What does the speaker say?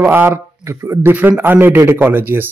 Are different unaided colleges.